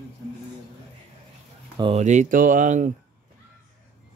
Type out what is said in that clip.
Oh, dito ang.